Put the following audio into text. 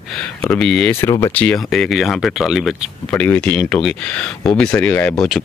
और अभी ये सिर्फ बची है, एक यहाँ पे ट्राली पड़ी हुई थी ईंटों की, वो भी सारी गायब हो चुकी।